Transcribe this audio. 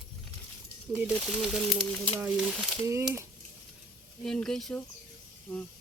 Hindi daw ito magandang gulayin kasi ayan guys, oh.